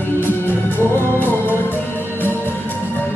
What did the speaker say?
Води.